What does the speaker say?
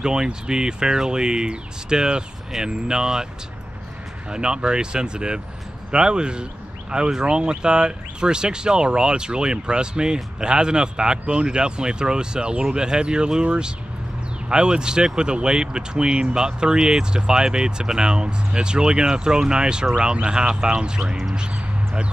Going to be fairly stiff and not very sensitive. But I was wrong with that. For a $60 rod, it's really impressed me. It has enough backbone to definitely throw a little bit heavier lures. I would stick with a weight between about 3/8 to 5/8 of an ounce. It's really gonna throw nicer around the half ounce range.